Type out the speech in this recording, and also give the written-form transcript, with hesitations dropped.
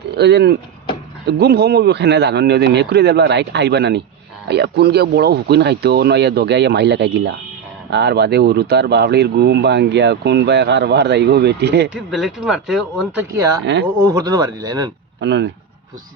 ওই যে ঘুম কম অইবো কেনে জানো নি, ওই যে মেকুরে যেবলা রাইত আইবা নানি। আইয়া কুন গিয়া বড় হুকুন খাইতো, অনো আইয়া দগে আইয়া মাইর লাগাই দিলা। আর বাদে হুরুতার বাপড়ির ঘুম ভাঙ্গিয়া কুন বায় কারবার যাইবো বেটিয়ে। বেলেকটিন মারতে অন থাকিয়া হ্যাঁ? ও পর্যন্ত মারি দিলা, না? অনো নি?